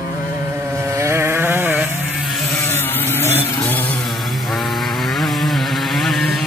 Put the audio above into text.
(no speech)